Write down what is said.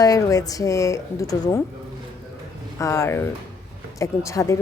রয়েছে দুটো রুম, আর একদম ছাদের।